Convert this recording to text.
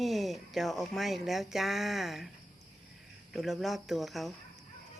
เจาะออกมาอีกแล้วจ้า ดูรอบๆตัวเขา